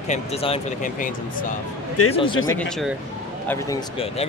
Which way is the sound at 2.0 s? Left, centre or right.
Left.